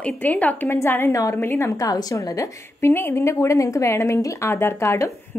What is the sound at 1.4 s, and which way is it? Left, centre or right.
Speech, left.